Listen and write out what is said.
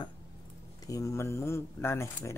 Thì mình muốn đây này, về.